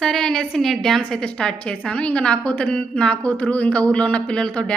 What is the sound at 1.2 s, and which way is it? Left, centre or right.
A woman's voice, left.